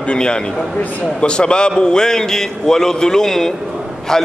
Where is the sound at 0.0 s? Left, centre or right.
Left.